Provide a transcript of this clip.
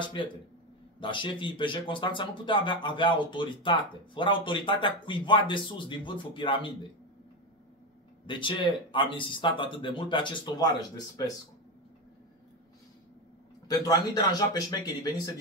Prieteni. Dar șefii IPJ Constanța nu putea avea autoritate, fără autoritatea cuiva de sus, din vârful piramidei. De ce am insistat atât de mult pe acest tovarăș Despescu? Pentru a nu-i deranja pe șmecherii veniți să